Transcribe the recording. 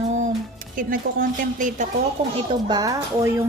Nagko-contemplate ako kung ito ba o yung